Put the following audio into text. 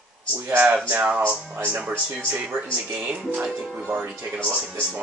We have now my number 2 favorite in the game. I think we've already taken a look at this one.